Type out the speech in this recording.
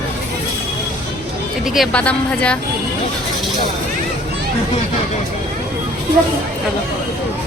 এদিকে বাদাম ভাজা। চলো।